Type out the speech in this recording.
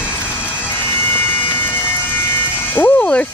Ooh, there's